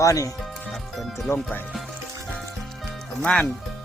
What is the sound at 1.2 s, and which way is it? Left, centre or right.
Speech, left.